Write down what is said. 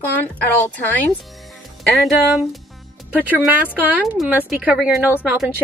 On at all times. And put your mask on. Must be covering your nose, mouth, and chin.